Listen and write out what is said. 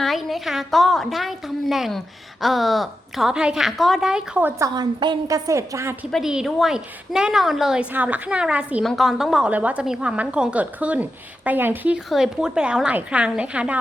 นะคะก็ได้ตำแหน่ง ขออภัยค่ะ ก็ได้โคจรเป็นเกษตราธิบดีด้วย แน่นอนเลยชาวลัคนาราศีมังกรต้องบอกเลยว่าจะมีความมั่นคงเกิดขึ้น แต่อย่างที่เคยพูดไปแล้วหลายครั้งนะคะดาว